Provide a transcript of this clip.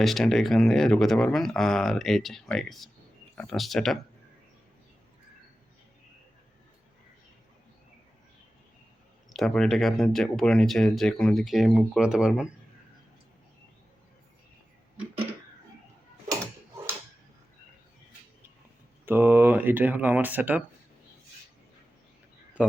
Stand এখান দিয়ে ঢুকাতে পারবেন। আর এই যে হয়ে গেছে আপনার সেট আপ। তারপর এটাকে আপনি যে উপরে নিচে যে কোনো দিকে মুভ করাতে পারবেন। তো এটাই হলো আমার সেট আপ। তো।